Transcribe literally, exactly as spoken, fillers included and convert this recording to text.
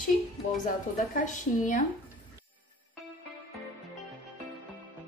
Vou usar toda a caixinha.